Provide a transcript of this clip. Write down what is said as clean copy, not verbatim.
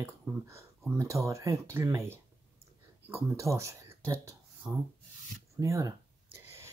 Kommentarer till mig i kommentarsfältet. Ja, det får ni göra.